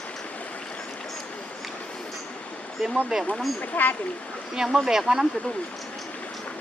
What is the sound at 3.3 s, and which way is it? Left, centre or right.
Speech, centre.